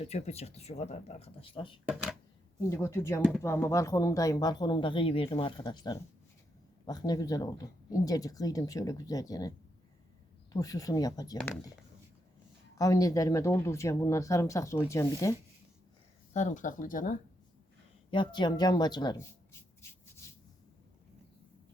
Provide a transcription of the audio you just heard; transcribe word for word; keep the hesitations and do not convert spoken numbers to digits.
Çöpü çıktı şu kadar da arkadaşlar. Şimdi götüreceğim mutfağıma. Balkonumdayım. Balkonumda kıyıverdim arkadaşlarım. Bak ne güzel oldu. İncecik kıydım şöyle güzelce. Turşusunu yapacağım şimdi. Kavanozlarıma dolduracağım bunları. Sarımsak soyacağım bir de. Sarımsaklı cana yapacağım can bacılarım.